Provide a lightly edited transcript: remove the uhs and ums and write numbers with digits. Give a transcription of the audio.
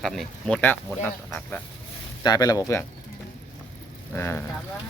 ครับนี่หมดแล้วหมดน้ำหนักแล้ว จ่ายไปแล้วบ่เฟื่อง